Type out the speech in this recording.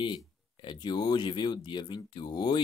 É de hoje, viu? Dia 28.